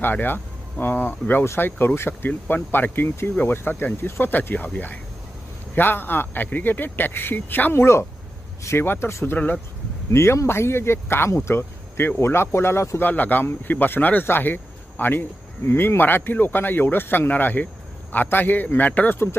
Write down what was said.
गाड्या व्यवसाय करू शकतील, पण पार्किंगची व्यवस्था त्यांची स्वतःची हवी आहे. ह्या ॲग्रिगेटेड टॅक्सीच्यामुळं सेवा तर सुधरलंच, नियमबाह्य जे काम होतं ते ओला कोलाला सुद्धा लगाम ही बसणारच आहे. आणि मी मराठी लोकांना एवढंच सांगणार आहे, आता हे मॅटरच तुमच्या.